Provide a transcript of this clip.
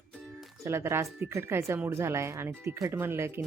चला तर आज तिखट खायचा मूड झाला आहे आणि तिखट म्हणलं की.